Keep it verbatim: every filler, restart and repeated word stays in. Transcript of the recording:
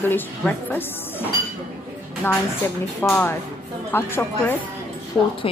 English breakfast, nine seventy-five. Hot chocolate, four twenty.